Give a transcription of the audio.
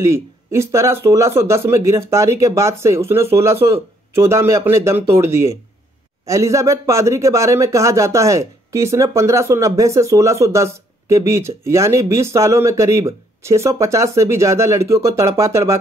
ली। इस तरह 1610 में गिरफ्तारी के बाद से उसने 1614 में अपने दम तोड़ दिए। एलिजाबेथ पादरी के बारे में कहा जाता है कि इसने 1590 से 1610 के बीच यानी 20 सालों में करीब 650 से भी ज्यादा लड़कियों को तड़पा तड़पा।